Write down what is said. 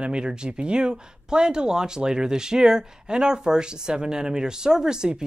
GPU planned to launch later this year, and our first 7nm server CPU.